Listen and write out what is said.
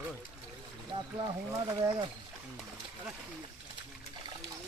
Kapla hona da bag.